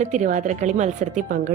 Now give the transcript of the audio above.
തിരുവാതിരക്കളി മത്സരത്തിൽ പങ്കെടുത്തു.